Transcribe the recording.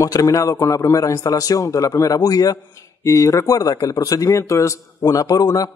Hemos terminado con la primera instalación de la primera bujía y recuerda que el procedimiento es una por una.